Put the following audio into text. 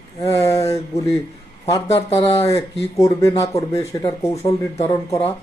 গুলি ফার্দার তারা কি করবে না করবে সেটার কৌশল নির্ধারণ করা।